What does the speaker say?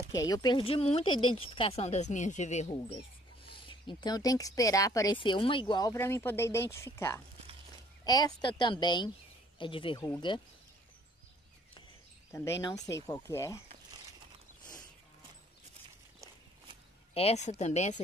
Ok, eu perdi muita identificação das minhas de verrugas. Então eu tenho que esperar aparecer uma igual para mim poder identificar. Esta também é de verruga. Também não sei qual que é. Essa também, essa